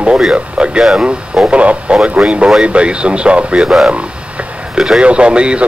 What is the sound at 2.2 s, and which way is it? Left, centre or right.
Speech, centre.